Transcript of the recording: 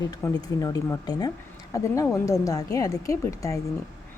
ಇಟ್ಕೊಂಡಿದ್ವಿ ನೋಡಿ ಮೊಟ್ಟೆನ, ಅದನ್ನು ಒಂದೊಂದಾಗೆ ಅದಕ್ಕೆ ಬಿಡ್ತಾಯಿದ್ದೀನಿ.